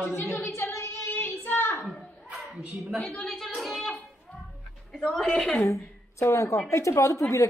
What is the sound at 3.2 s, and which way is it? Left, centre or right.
Speech, centre.